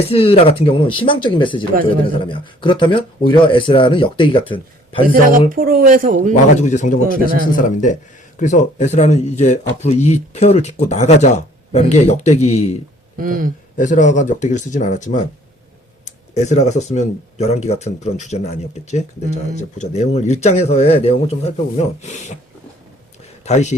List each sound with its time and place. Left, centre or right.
0.1 s speech: left
5.0 s speech: right
6.6 s speech: left
7.1 s speech: right
7.5 s speech: left
13.1 s speech: right
13.7 s speech: left
23.5 s speech: left